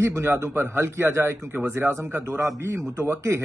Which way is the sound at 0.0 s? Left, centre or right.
Right.